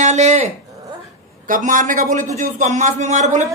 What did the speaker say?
आले। कब मारने का बोले तुझे उसको? अम्मास में मार बोले।